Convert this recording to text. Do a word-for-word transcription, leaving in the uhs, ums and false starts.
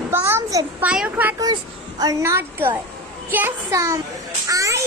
Bombs and firecrackers are not good. Just some. I.